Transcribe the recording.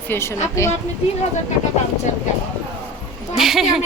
Fusion, ওকে। আপনি 3000 টাকা দাম চান কেন? তো আজকে আমি